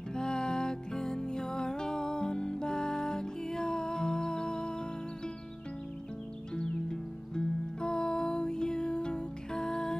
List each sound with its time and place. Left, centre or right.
0.1 s music: centre
6.5 s music: left